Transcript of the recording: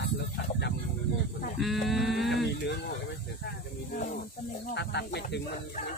แล้วตัดจำงอกมัน อื จะมีเนื้องอกใช่ไหมเนี่ยจะมีเนื้องอก ถ้าตัดไม่ถึงมัน